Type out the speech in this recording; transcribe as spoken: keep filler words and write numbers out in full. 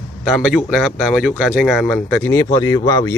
ตามอายุนะครับ ตามอายุการใช้งานมัน แต่ทีนี้พอดีว่าหวี